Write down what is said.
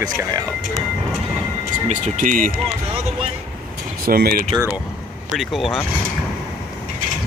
This guy out. It's Mr. T. Someone made a turtle. Pretty cool, huh?